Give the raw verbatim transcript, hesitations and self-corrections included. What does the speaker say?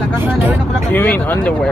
You mean underwear?